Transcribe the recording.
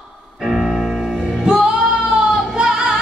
Boca.